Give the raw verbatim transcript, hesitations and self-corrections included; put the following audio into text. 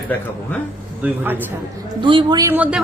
দেখাবো, হ্যাঁ, দুই ভরির আচ্ছা, ভিতরে। দুই ভরির মধ্যে।